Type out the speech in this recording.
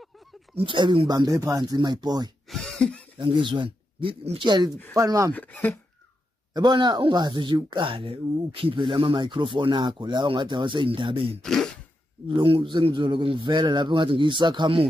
Mtshele ngibambe phansi my boy. Yangizwana. Ngimtshele mfana wami. Yabona ungaze nje uqale ukhiphe lama microphone akho la ungathi awaseyindabeni. Sengizoloku ngivela lapho ngathi ngiyisakhamuzi.